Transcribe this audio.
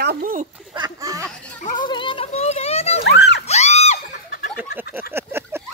I'll move. Move, Anna, move, Anna.